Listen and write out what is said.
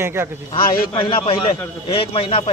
क्या किसी? हाँ, एक महीना पहले, एक महीना।